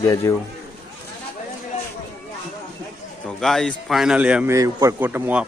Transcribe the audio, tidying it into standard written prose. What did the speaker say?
દેજો. તો guys, finally અમે ઉપરકોટમાં.